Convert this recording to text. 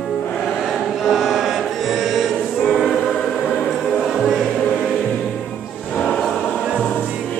And life is worth the living just.